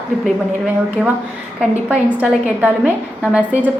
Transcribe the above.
Reply பண்ணிடுவேன். ஓகேவா? கண்டிப்பாக இன்ஸ்டாவில் கேட்டாலுமே நான் மெசேஜை.